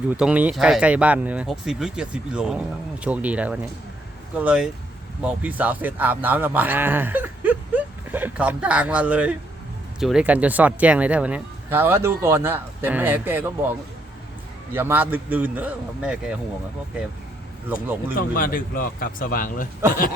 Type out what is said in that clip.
อยู่ตรงนี้ ใช่ ใกล้ๆบ้านใช่ไหม 60หรือ70กิโล อ๋อ นี่ครับ โชคดีแล้ววันนี้ ก็เลยบอกพี่สาวเสร็จอาบน้ำแล้วมา อ่า คลำทางมาเลย อยู่ด้วยกันจนสอดแจ้งเลยได้วันนี้ ถามว่าดูก่อนนะแต่แม่แกก็บอก อย่ามาดึกดื่นเนอะแม่แกห่วงอะเพราะแกหลงหลงลืม ต้องมาดึกหรอกกลับสว่างเลย